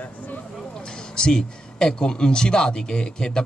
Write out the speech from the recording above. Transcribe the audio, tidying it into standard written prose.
Sì, ecco, Civati che è